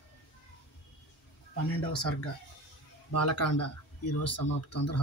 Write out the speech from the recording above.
12వ సర్గ బాలకాండ ఈరోజు సమాప్తం. అందరూ.